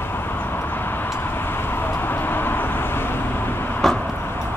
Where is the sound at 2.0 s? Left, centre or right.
Left.